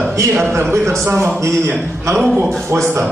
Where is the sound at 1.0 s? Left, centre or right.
Right.